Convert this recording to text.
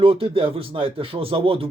Іде, ви ж знаєте, що завод.